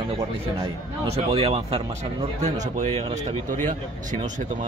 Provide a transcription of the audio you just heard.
Guarnición ahí. No se podía avanzar más al norte, no se podía llegar hasta Vitoria si no se tomaba.